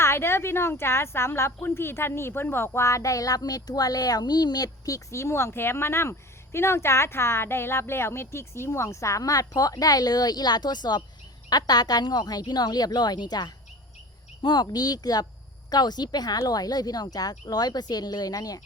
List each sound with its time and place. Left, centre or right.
0.0 s speech: left
11.4 s speech: left
15.7 s speech: left